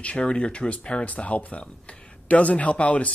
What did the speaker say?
Charity or to his parents to help them. Doesn't help out his